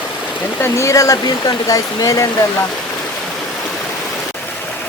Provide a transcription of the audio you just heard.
ಎಂತ ನೀರೆಲ್ಲ ಬೀಳ್ತಾ ಉಂಟು ಗಾಯ್ಸ್ ಮೇಲಿಂದೆಲ್ಲ.